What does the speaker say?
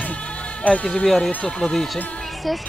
Herkesi bir araya topladığı için. Ses.